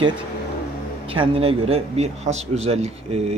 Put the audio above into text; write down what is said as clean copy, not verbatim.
Kendine göre bir has özellik.